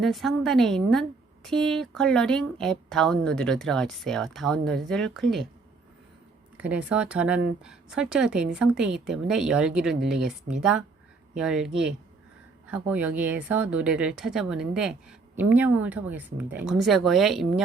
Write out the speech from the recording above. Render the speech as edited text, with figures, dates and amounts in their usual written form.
상단에 있는 T 컬러링 앱 다운로드로 들어가 주세요. 다운로드를 클릭. 그래서 저는 설치가 되어 있는 상태이기 때문에 열기를 늘리겠습니다. 열기 하고 여기에서 노래를 찾아보는데 임영웅을 쳐보겠습니다. 검색어에.